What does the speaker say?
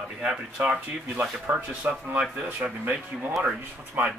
I'd be happy to talk to you if you'd like to purchase something like this, or I can make you one, or you just want some ideas.